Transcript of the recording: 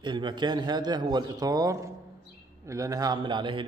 المكان هذا هو الإطار اللي أنا هعمل عليه.